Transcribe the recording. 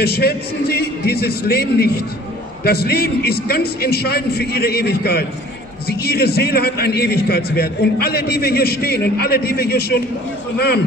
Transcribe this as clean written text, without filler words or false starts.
Schätzen Sie dieses Leben nicht. Das Leben ist ganz entscheidend für Ihre Ewigkeit. Ihre Seele hat einen Ewigkeitswert. Und alle, die wir hier stehen und alle, die wir hier schon Namen.